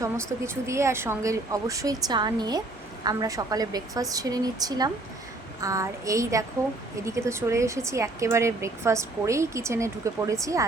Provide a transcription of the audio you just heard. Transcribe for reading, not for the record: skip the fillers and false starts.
সমস্ত কিছু দিয়ে আর সঙ্গে অবশ্যই চা নিয়ে আমরা সকালে ব্রেকফাস্ট সেরে নিচ্ছিলাম। আর এই দেখো, এদিকে তো চলে এসেছি, একেবারে ব্রেকফাস্ট করেই কিচেনে ঢুকে পড়েছি।